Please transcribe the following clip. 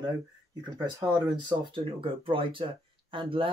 You can press harder and softer and it'll go brighter and louder.